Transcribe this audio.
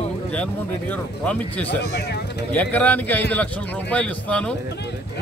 జగన్మోహన్ రెడ్డి గారు ప్రామిస్ చేశారు, ఎకరానికి 5 లక్షల రూపాయలు ఇస్తాను.